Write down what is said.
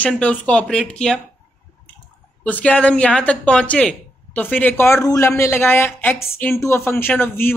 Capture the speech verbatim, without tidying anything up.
पे उसको ऑपरेट किया। उसके बाद हम यहां तक पहुंचे तो फिर एक और रूल हमने लगाया, x into a function of v।